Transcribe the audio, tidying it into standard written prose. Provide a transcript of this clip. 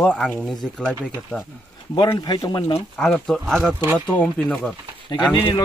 Ang nije kwlai paikha ta. Boroni phai tongmani nwng? Agartala to Ompi Nagar. Hingke nini.